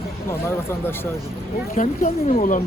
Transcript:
Normal vatandaşlar gibi. O kendi kendine mi olan?